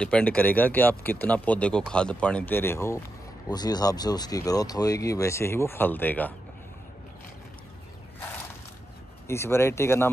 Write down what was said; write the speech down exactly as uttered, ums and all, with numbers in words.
Depend करेगा कि आप कितना पौधे को खाद पानी दे रहे हो, उसी हिसाब से उसकी ग्रोथ होएगी, वैसे ही वो फल देगा। इस वैरायटी का नाम।